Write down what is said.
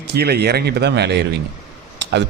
கீழே இறங்கிட்டு தான் மேலே ஏறுவீங்க. அது.